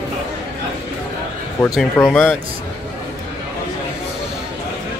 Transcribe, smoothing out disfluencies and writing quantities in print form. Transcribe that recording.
14 Pro Max.